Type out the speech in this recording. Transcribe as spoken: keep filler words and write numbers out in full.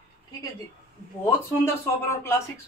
ठीक है जी, बहुत सुंदर सोबर और क्लासिक।